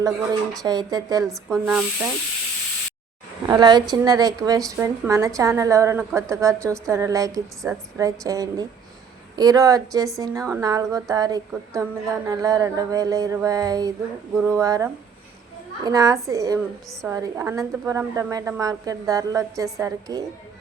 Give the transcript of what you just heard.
గురించి అయితే తెలుసుకుందాం ఫ్రెండ్స్. అలాగే చిన్న రిక్వెస్ట్ ఫ్రెండ్స్, మన ఛానల్ ఎవరైనా కొత్తగా చూస్తారో లైక్ ఇచ్చి సబ్స్క్రైబ్ చేయండి. ఈరోజు వచ్చేసి 4వ తారీఖు 9వ నెల 2025 గురువారం. ఈ అనంతపురం టమాటా మార్కెట్ ధరలు వచ్చేసరికి.